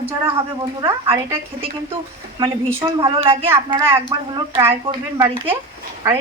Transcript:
ঝরঝরা হবে বন্ধুরা। আর এটা খেতে কিন্তু মানে ভীষণ ভালো লাগে, আপনারা একবার হলেও ট্রাই করবেন বাড়িতে। আর।